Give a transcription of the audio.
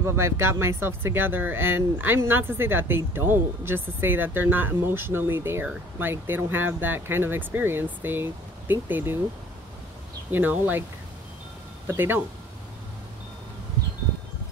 Of I've got myself together, and I'm not to say that they don't, just to say that they're not emotionally there. Like, they don't have that kind of experience. They think they do, you know, like, but they don't.